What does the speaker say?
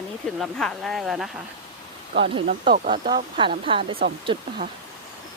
นี่ถึงลำธารแรกแล้วนะคะ ก่อนถึงน้ำตกก็ต้องผ่านลำธารไปสองจุดนะคะ